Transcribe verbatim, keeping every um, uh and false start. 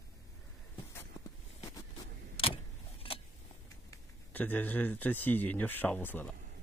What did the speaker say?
这就是这细菌就烧死了。